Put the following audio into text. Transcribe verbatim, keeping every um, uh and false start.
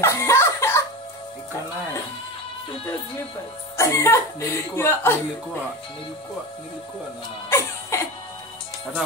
Iko nayo. Sita slippers. Nilikuwa nilikuwa nilikuwa nilikuwa na hata.